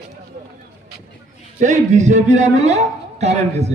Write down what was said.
এই বিজেপির আমলো কারেন্ট গেছে।